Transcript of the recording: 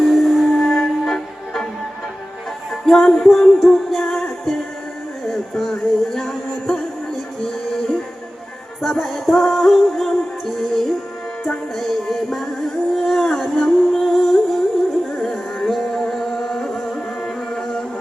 ย้อนความทุกข์ยากแท้ ฝ่ายยาทางลิขิต สบายท้องงามจีบจังได้มา ลำ ลอ